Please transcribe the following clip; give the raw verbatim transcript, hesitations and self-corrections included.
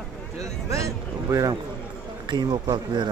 Bu yer ham qiyin bo'lib qolibdi bu yer.